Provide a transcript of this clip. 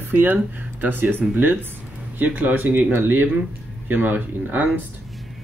Frieren. Das hier ist ein Blitz. Hier klaue ich den Gegner Leben. Hier mache ich ihnen Angst.